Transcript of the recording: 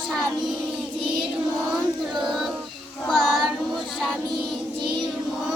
স্বামীজির মন্ত্র, কর্ম স্বামীজির।